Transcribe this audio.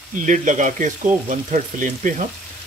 Lid लगा के इसको 1/3 फ्लेम पे हम।